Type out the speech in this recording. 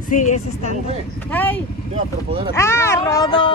Sí, es estándar. Ay. ¡Ah, Rodo!